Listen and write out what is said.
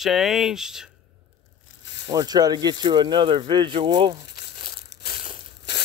Changed. I want to try to get you another visual.